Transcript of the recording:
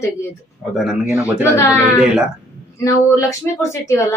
ತೆಗಿಯೋದು. ಹೌದಾ? ನನಗೇನೋ ಗೊತ್ತಿಲ್ಲ, ಅದ್ರ ಬಗ್ಗೆ ಐಡಿಯಾ ಇಲ್ಲ. ನಾವು ಲಕ್ಷ್ಮಿ ಕೂರ್ಸಿರ್ತೀವಲ್ಲ.